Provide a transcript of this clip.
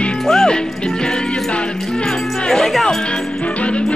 Woo! Here they go.